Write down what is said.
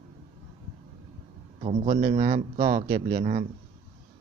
ผมคนหนึ่งนะครับ ก็เก็บเหรียญนะครับ